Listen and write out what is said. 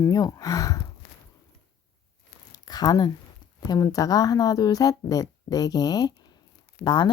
가는 대문자가 하나, 둘, 셋, 넷, 네 개. 나는.